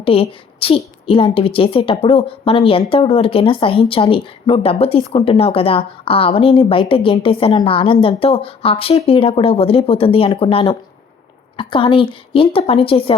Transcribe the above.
అంటే ఛీ, ఇలాంటివి చేసేటప్పుడు మనం ఎంతవరకైనా సహించాలి. నువ్వు డబ్బు తీసుకుంటున్నావు కదా, ఆ అవనిని బయటకు గెంటేశానన్న ఆనందంతో అక్షయ్ పీడ కూడా వదిలిపోతుంది అనుకున్నాను. కానీ ఇంత పని చేసావు.